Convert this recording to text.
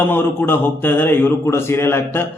ಅವರು ಕೂಡ ಹೋಗ್ತಾ ಇದ್ದಾರೆ. ಇವರು ಕೂಡ ಸೀರಿಯಲ್ ಆಕ್ಟರ್.